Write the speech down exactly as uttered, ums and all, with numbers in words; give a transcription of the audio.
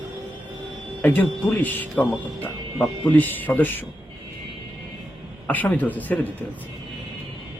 একজন পুলিশ কর্মকর্তা বা পুলিশ সদস্য আসামি ধরেছে, ছেড়ে দিতে হয়েছে।